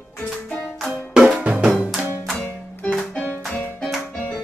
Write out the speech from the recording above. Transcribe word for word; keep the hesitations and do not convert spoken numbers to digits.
(no speech)